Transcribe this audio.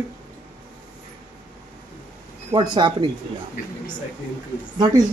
What's happening? That is.